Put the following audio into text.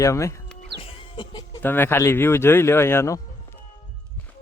અમે. તમે ખાલી વ્યૂ જોઈ લો અહીંયાનો.